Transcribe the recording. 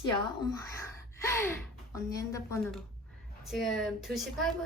시야? 어머, 언니 핸드폰으로. 지금 2시 8분.